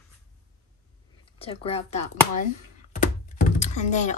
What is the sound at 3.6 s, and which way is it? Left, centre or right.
Speech, centre.